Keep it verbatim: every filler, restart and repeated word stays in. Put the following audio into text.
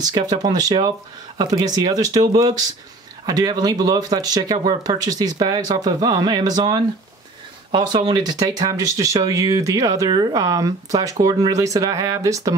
Scuffed up on the shelf up against the other steelbooks. I do have a link below if you'd like to check out where I purchased these bags off of um, Amazon. Also, I wanted to take time just to show you the other um, Flash Gordon release that I have. This is the